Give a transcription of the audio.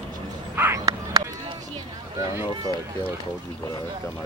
I don't know if Kayla told you, but I got my